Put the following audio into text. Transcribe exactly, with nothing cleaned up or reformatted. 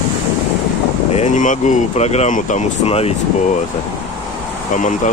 Я не могу программу там установить по, это, по монтажу.